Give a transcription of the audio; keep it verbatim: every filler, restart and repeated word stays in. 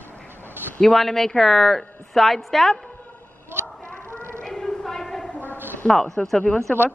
You wanna make her sidestep? Walk backwards and do side step towards me. Oh, so Sophie wants to walk